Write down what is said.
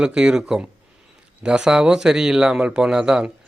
இருக்கும். தசாவும் சரியில்லாமல் போனால்தான்.